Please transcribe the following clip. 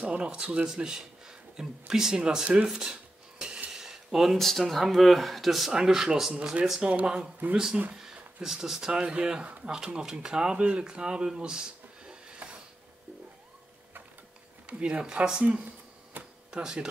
Auch noch zusätzlich ein bisschen was hilft. Und dann haben wir das angeschlossen. Was wir jetzt noch machen müssen, ist das Teil hier. Achtung auf den Kabel. Der Kabel muss wieder passen. Das hier.